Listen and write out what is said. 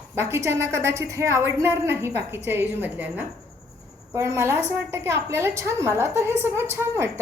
बाकीच्यांना कदाचित हे आवडणार नाही, बाकीच्या एजमधल्यांना, पण मला असं वाटतं की आपल्याला छान, मला तर हे सगळं छान वाटतं.